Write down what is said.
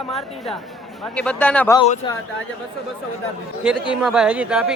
મારી દીધા, બાકી બધાના ભાવ ઓછા હતા. આજે 200 200 વધારે. ફિરકીમાં ભાઈ હજી ટ્રાફિક.